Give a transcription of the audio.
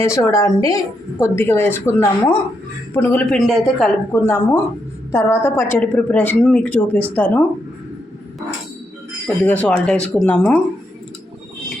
Soda అండి కొద్దిగా వేసుకుందాము. పునుగుల పిండి అయితే కలుపుకుందాము. తర్వాత పచ్చడి ప్రిపరేషన్ మీకు చూపిస్తాను. కొద్దిగా సాల్ట్ వేసుకుందాము.